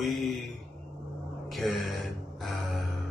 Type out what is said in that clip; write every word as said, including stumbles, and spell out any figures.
We can uh,